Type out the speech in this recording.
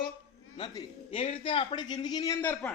નથી. એવી રીતે આપણી જિંદગીની અંદર પણ.